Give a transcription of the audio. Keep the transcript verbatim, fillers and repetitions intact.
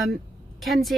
Um, Kenzie.